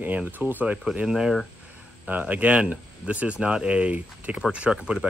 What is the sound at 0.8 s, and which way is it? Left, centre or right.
Speech, centre.